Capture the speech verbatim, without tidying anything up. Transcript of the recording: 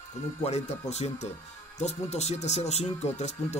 con un cuarenta por ciento, dos punto siete cero cinco, tres punto